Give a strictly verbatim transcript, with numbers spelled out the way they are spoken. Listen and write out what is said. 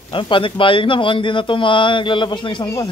Ang panic buying na, mukhang hindi na ito maglalabas ng isang buwan.